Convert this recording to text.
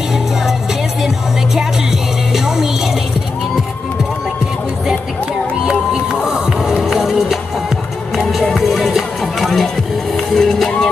Girls dancing on the couches, yeah, they know me, and they singing every word like they was at the karaoke hall. 엉덩이 팍팍팍 남자들은 팍팍팍 내 입술 냠냠.